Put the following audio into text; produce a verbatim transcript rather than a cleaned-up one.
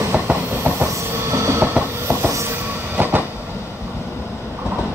(no speech)